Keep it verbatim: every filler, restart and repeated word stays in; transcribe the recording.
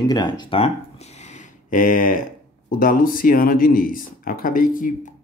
Grande, tá? É, o da Luciana Diniz. Eu acabei que